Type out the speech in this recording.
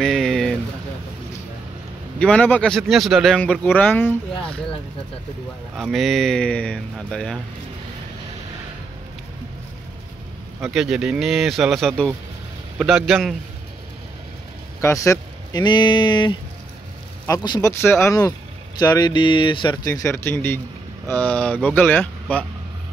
Amin. Gimana Pak, kasetnya sudah ada yang berkurang? Ya ada lah, satu dua lah. Amin, ada ya. Oke, jadi ini salah satu pedagang kaset. Ini aku sempat cari di searching-searching di Google ya, Pak.